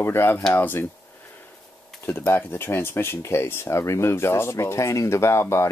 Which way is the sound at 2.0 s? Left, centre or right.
Left.